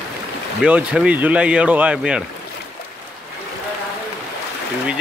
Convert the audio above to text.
ٻيو 26 जुलाई अहिड़ो आहे भेण।